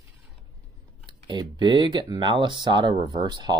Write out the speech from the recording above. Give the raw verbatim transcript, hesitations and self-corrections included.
A big Malasada reverse holo.